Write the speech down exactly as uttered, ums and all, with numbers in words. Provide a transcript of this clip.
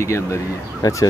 के अंदर ही है। अच्छा।